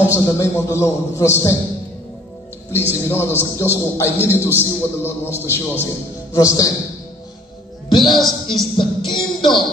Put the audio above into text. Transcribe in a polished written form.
In the name of the Lord. Verse 10. Please, if you don't have a scripture, just I need you to see what the Lord wants to show us here. Verse 10. Blessed is the kingdom.